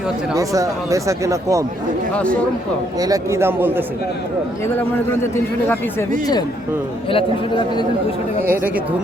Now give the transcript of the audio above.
হচ্ছে না। বেচা কেনা কম। হ্যাঁ, চরম কম। এলা কি দাম বলতেছে? এগুলো মনে করেন যে 300 টাকা পিসের, বুঝছেন? এগুলা 300 টাকা পিস, 200 টাকা। এটা কি?